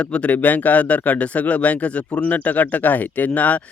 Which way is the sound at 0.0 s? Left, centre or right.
Centre.